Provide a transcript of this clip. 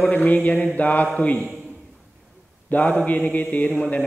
මේ කියන්නේ ධාතුයි. ධාතු කියන එකේ තේරුම දැන.